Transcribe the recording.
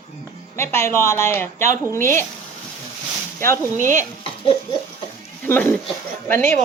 ไม่ไปรออะไรอ่ะ เจ้าถุงนี้ เจ้าถุงนี้ มันนี่บอก